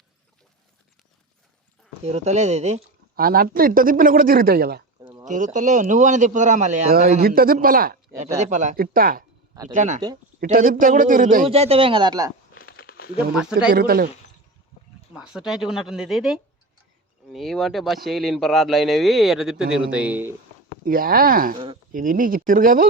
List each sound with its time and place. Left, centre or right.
2.0 s a man's voice: right
12.5 s crumpling: left
13.3 s speech: centre
13.7 s a man's voice: right
15.1 s speech: centre
20.8 s a man's voice: right